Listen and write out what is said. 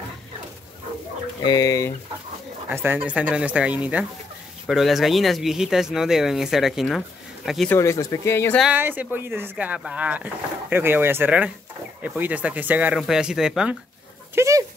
Hasta está entrando esta gallinita. Pero las gallinas viejitas no deben estar aquí, ¿no? Aquí solo es los pequeños. ¡Ah! Ese pollito se escapa. Creo que ya voy a cerrar. El pollito está que se agarra un pedacito de pan. ¡Chichi!